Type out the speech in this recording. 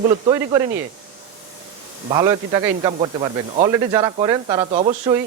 তৈরি করে নিয়ে ভালো একটি টাকা ইনকাম করতে পারবেন। অলরেডি যারা করেন তারা তো অবশ্যই।